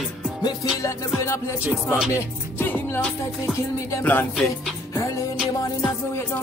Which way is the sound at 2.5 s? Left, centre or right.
Left.